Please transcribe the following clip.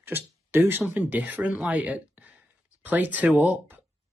Just do something different. Like, play two up.